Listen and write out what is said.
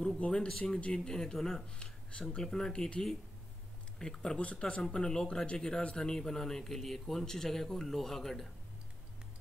गुरु गोविंद सिंह जी ने तो ना संकल्पना की थी एक प्रभुसत्ता संपन्न लोक राज्य की राजधानी बनाने के लिए। कौन सी जगह को? लोहागढ़।